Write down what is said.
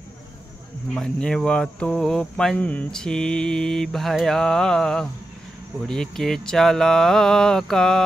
मनवा तो पंछी भया उड़ के चला।